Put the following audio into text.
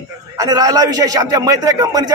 आणि राहिला विशेष आमच्या मैत्री कंपनीच्या.